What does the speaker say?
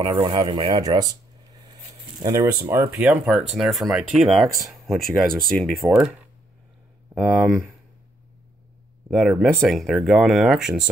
On everyone having my address. And there was some RPM parts in there for my TMAX, which you guys have seen before, that are missing. They're gone in action.